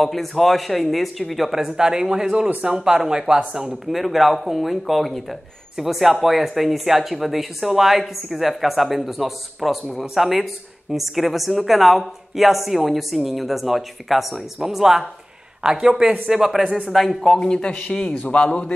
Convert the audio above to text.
Ocles Rocha e neste vídeo apresentarei uma resolução para uma equação do primeiro grau com uma incógnita. Se você apoia esta iniciativa, deixe o seu like. Se quiser ficar sabendo dos nossos próximos lançamentos, inscreva-se no canal e acione o sininho das notificações. Vamos lá! Aqui eu percebo a presença da incógnita x, o valor